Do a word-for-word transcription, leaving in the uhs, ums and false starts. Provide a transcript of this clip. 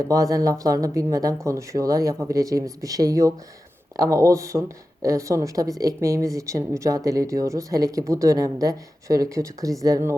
Bazen laflarını bilmeden konuşuyorlar. Yapabileceğimiz bir şey yok. Ama olsun. Sonuçta biz ekmeğimiz için mücadele ediyoruz. Hele ki bu dönemde şöyle kötü krizlerin